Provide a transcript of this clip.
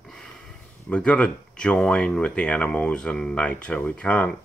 We've got to join with the animals and nature. We can't.